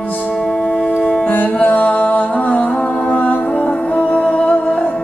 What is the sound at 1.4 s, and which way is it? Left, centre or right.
Music, left.